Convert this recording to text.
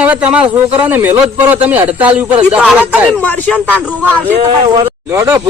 હવે તમારા છોકરાને મેલો જ પરો, તમે હડતાલ ઉપર ઈ તો હવે તમે મરશો ને તાન રોવા આવશે તમારે. લોડો.